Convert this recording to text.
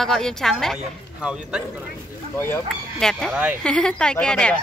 Cò yếm trắng đấy. Hầu như tích. Cò yếm. Đẹp đấy. Tay kia đẹp.